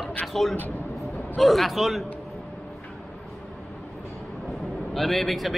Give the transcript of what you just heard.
Kasol. Kasol. Ano ibig sabihin?